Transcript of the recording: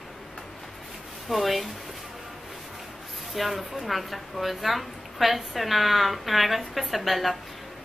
Poi sto tirando fuori un'altra cosa. Questa è bella.